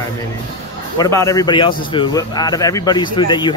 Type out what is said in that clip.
What about everybody else's food? Out of everybody's food that you